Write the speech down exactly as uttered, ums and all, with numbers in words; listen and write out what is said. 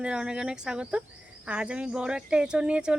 অনেক অনেক স্বাগত। আজ আমি বড় একটা এঁচড় নিয়ে চলে।